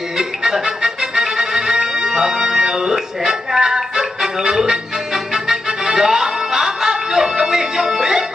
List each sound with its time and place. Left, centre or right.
0.2 s music: centre